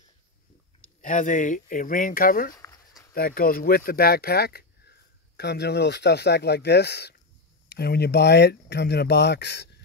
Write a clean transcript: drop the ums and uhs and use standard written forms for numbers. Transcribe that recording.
It has a rain cover that goes with the backpack. Comes in a little stuff sack like this. And when you buy it, it comes in a box.